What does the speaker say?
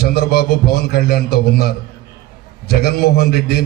చంద్రబాబు పవన్ కళ్యాణ్తో ఉన్నారు. జగన్మోహన్ రెడ్డి.